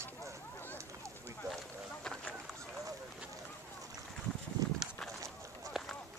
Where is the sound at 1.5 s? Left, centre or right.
Centre.